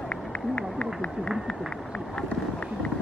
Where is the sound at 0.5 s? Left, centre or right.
Left.